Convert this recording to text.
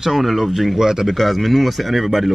I wanna love drink water because I know say and everybody love.